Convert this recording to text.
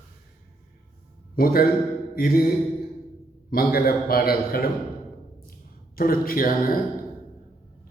முதல் இரு மங்கள பாடல்களும் தொடர்ச்சியான.